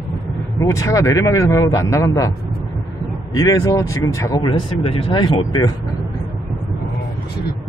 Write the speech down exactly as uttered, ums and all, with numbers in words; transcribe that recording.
그리고 차가 내리막에서 밟아도 안 나간다. 이래서 지금 작업을 했습니다. 지금 사장님 어때요? 아, 확실히.